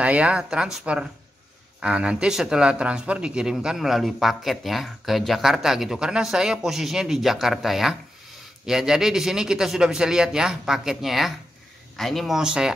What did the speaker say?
Saya transfer. Nah, nanti setelah transfer dikirimkan melalui paket ya ke Jakarta gitu. Karena saya posisinya di Jakarta ya. Ya, jadi di sini kita sudah bisa lihat ya paketnya ya. Nah, ini mau saya